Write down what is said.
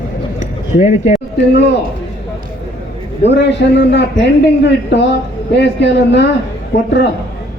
ವೇದಿಕೆ. ತಿಂಗಳು ಡ್ಯೂರೇಷನ್ ಅನ್ನ ಪೆಂಡಿಂಗ್ ಇಟ್ಟು ಪೇ ಸ್ಕೇಲನ್ನು ಕೊಟ್ಟರು.